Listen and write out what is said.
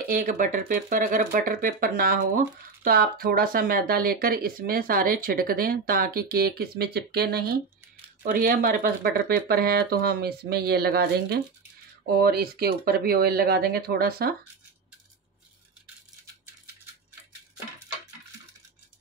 एक butter paper, अगर butter paper ना हो तो आप थोड़ा सा मैदा लेकर इसमें सारे छिड़क दें ताकि केक इसमें चिपके नहीं। और ये हमारे पास बटर पेपर है तो हम इसमें ये लगा देंगे और इसके ऊपर भी ऑयल लगा देंगे थोड़ा सा।